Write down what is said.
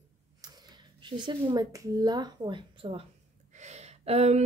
J'essaie de vous mettre là. Ouais, ça va.